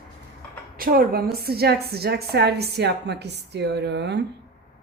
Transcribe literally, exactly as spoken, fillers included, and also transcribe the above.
Çorbamı sıcak sıcak servis yapmak istiyorum.